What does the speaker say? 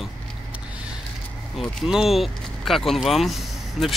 Вот, ну, как он вам?